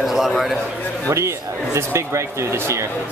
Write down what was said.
It was a lot harder. What do you, this big breakthrough this year,